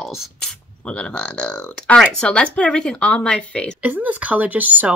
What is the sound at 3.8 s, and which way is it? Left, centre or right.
Speech, right.